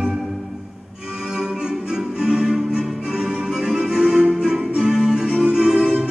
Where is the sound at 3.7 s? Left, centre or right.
Centre.